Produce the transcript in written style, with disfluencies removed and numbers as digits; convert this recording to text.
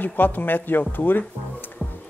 De 4 metros de altura.